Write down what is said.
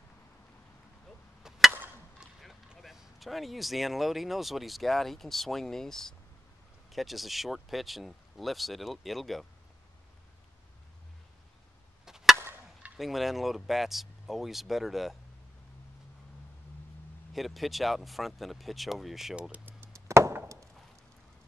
Trying to use the end load. He knows what he's got. He can swing these. Catches a short pitch and lifts it. It'll go. Thing with end loaded bats, always better to hit a pitch out in front than a pitch over your shoulder.